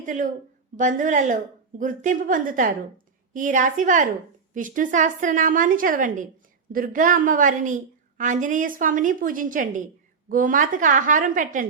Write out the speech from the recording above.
బంధువులలో గుర్తింపు పొందుతారు. ఈ రాశివారు విష్ణు సహస్రనామాన్ని చదవండి. దుర్గా అమ్మవారిని, ఆంజనేయ స్వామిని పూజించండి. గోమాతకు ఆహారం పెట్టండి.